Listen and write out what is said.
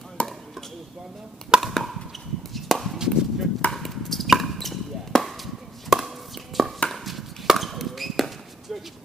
It was fun though? Good. Yeah. Good.